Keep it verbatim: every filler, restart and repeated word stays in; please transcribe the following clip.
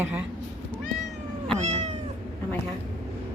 คะ เอาไหมคะ ทำไมคะ?